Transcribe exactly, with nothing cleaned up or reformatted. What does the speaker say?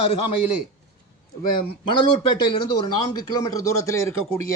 அருகாமையிலே மணலூர்பேட்டையிலிருந்து ஒரு நான்கு கிலோமீட்டர் தூரத்தில் இருக்கக்கூடிய.